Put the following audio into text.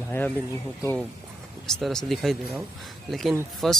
नहाया भी नहीं हूँ तो इस तरह से दिखाई दे रहा हूँ, लेकिन फर्स्ट।